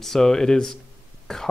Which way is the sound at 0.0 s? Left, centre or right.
Centre.